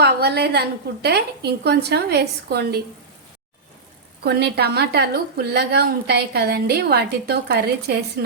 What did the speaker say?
అవ్వలేదు అనుకుంటే ఇంకొంచెం వేసుకోండి. కొన్ని టమాటాలు పుల్లగా ఉంటాయి కదండి, వాటితో కర్రీ చేసిన.